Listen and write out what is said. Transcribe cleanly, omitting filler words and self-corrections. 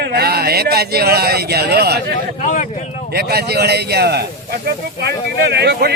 હા, 81 વાળા આવી ગયા જો, 81 વાળા આવી ગયા હવે.